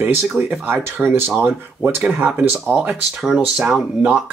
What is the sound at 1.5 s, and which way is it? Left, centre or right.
Speech, centre.